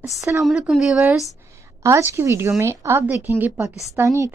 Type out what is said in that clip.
अस्सलाम वालेकुम व्यूअर्स, आज की वीडियो में आप देखेंगे पाकिस्तानी।